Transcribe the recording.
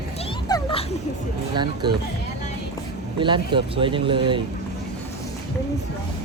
มีร้านเกิบ มีร้านเกิบสวยจังเลย